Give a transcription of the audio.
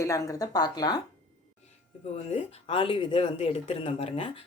செய்யலாங்கிறத பார்க்கலாம். இப்போ வந்து ஆளி விதை வந்து எடுத்திருந்தோம் பாருங்கள்.